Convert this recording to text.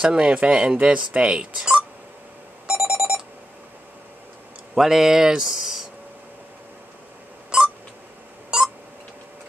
Summer event in this state? What is?